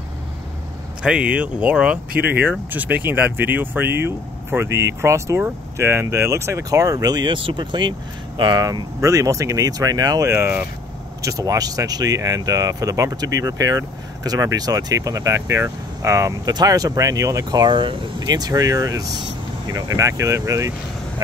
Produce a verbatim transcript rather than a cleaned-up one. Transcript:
Hey, Laura, Peter here, just making that video for you for the Crosstour, and it looks like the car really is super clean. Um, really, most thing it needs right now, uh, just a wash essentially, and uh, for the bumper to be repaired, because remember you saw the tape on the back there. Um, the tires are brand new on the car. The interior is, you know, immaculate really.